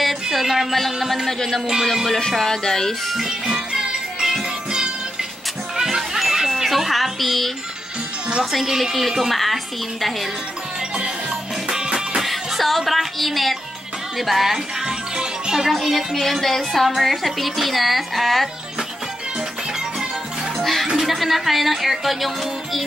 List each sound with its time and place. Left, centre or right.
0.0 s music: centre
2.3 s speech: centre
3.7 s music: centre
8.6 s a woman's voice: centre
11.7 s music: centre
12.2 s music: centre
14.1 s a woman's voice: centre
14.9 s music: centre
15.7 s a woman's voice: centre
20.8 s a woman's voice: centre